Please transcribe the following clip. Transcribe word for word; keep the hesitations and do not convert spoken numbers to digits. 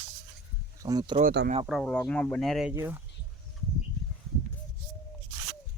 તો મિત્રો, તમે આપણા વ્લોગમાં બન્યા રહેજો.